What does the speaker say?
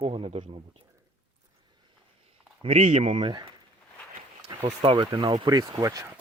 Не должно бути. Мріємо ми поставити на оприскувач.